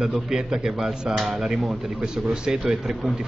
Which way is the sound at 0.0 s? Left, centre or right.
Centre.